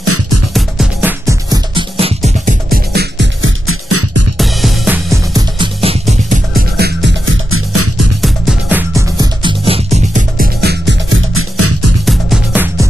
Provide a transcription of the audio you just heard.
(no speech)